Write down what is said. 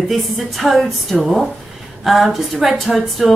This is a toadstool, just a red toadstool.